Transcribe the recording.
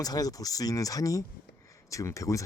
산에서 볼 수 있는 산이 지금 백운산.